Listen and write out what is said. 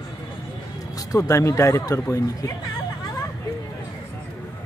कस्तो दामी डाइरेक्टर बहिनी के।